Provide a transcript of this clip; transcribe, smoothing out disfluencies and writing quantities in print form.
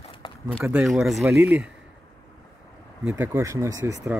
Но когда его развалили, не такое уж оно все и страшно.